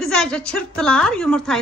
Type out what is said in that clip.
Güzelce çırptılar yumurtayla.